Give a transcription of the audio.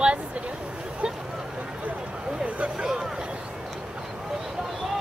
Why is this video?